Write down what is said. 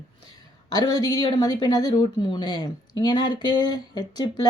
60 டிகிரியோட மதிப்பு என்னது? √3. இங்கே என்ன இருக்குது? ஹெச்.